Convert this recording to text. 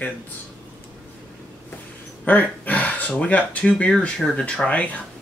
Alright, so we got two beers here to try.